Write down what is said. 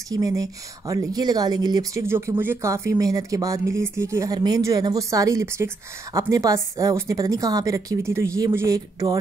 की मैंने और ये लगा लेंगे लिपस्टिक, जो कि मुझे काफ़ी मेहनत के बाद मिली, इसलिए कि हरमेन जो है ना वो सारी लिपस्टिक्स अपने पास उसने पता नहीं कहाँ पे रखी हुई थी, तो ये मुझे एक ड्रॉर।